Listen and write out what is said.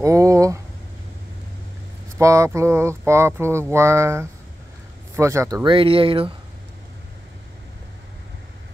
Oil, spark plugs, wires, flush out the radiator.